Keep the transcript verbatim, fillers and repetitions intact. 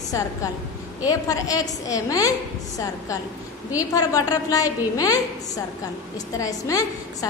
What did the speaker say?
Circle, A for X, A में circle, B for butterfly, B में circle. इस तरह इसमें।